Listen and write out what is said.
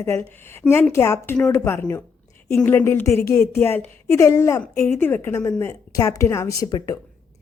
ഞാൻ ക്യാപ്റ്റനോട് പറഞ്ഞു. ഇംഗ്ലണ്ടിൽ തിരികെ എത്തിയാൽ ഇതെല്ലാം എഴുതി വെക്കണമെന്ന് ക്യാപ്റ്റൻ ആവശ്യപ്പെട്ടു.